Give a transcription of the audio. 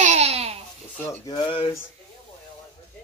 What's up, guys?